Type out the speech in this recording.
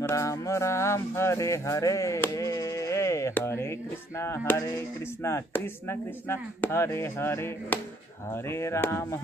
Ram Ram Hare Hare, Hare Krishna Hare Krishna Krishna Krishna Hare Hare, Hare Ram.